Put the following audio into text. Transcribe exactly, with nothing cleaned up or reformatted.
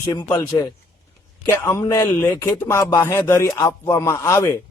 Simple છે કે અમને લેખિતમાં બાહેધરી આપવામાં આવે.